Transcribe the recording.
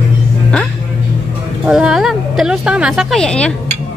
Hah? Wallahualam, telur setengah masak kayaknya.